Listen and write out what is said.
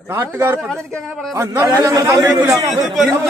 നാട്ടുകാർ. എന്നാ പിന്നെ ഞങ്ങൾ സമ്മതിക്കൂല.